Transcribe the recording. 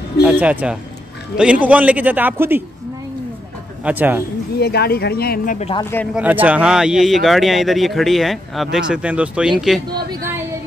अच्छा अच्छा, तो इनको कौन लेके जाता है, आप खुद ही? नहीं। अच्छा, इनकी ये गाड़ी खड़ी है, इनमें बिठा के इनको। अच्छा हाँ, ये गाड़ियाँ इधर ये खड़ी है, आप देख सकते हैं दोस्तों। इनके दो भी गाय।